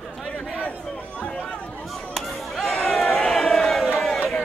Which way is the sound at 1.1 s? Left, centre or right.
Left.